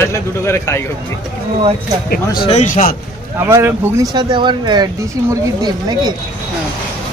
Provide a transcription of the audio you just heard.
আসলে দুটো করে খাই ঘুগনি। ও আচ্ছা, মানে সেই স্বাদ। আবার ঘুগনির সাথে আবার দেশি মুরগির ডিম নাকি? হ্যাঁ।